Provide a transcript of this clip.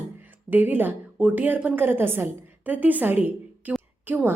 देवीला ओटी अर्पण करत असाल तर ती साडी किंवा.